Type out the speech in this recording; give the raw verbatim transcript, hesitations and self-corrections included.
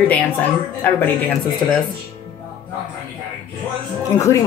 You're dancing. Everybody dances to this. Including